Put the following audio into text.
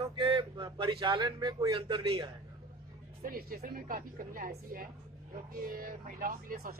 के परिचालन में कोई अंतर नहीं आएगा। सर, स्टेशन में काफ़ी कमियां ऐसी हैं जो कि महिलाओं के लिए।